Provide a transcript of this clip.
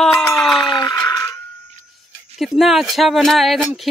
कितना अच्छा बना है एकदम।